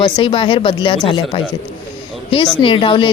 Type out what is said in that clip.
वसईबाहेर बदल्या झाल्या पाहिजेत. हीच निर्ढावलेली.